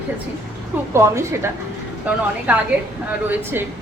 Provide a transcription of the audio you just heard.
দেখেছি, খুব কমই সেটা, কারণ অনেক আগে রয়েছে।